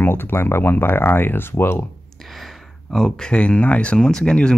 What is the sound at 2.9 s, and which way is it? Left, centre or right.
Speech, centre.